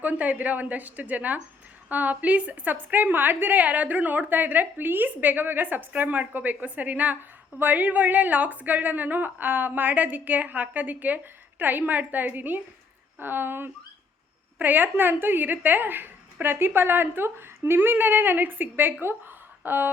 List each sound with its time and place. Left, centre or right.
0.0 s a woman's voice: right